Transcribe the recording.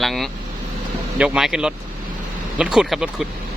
ลัง ยกไม้ขึ้นรถ รถขุดครับรถขุด